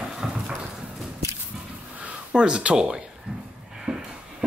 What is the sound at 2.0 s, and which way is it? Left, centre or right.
Speech, right.